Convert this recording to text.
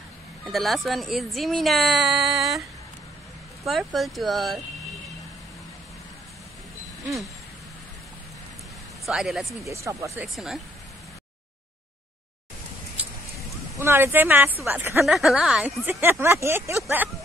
And the last one is Jimina. Purple to all. So अहिलेलाई चाहिँ video stop गर्छु एकछिन है। उनीहरू चाहिँ मासु भात खान होला, हामी चाहिँ।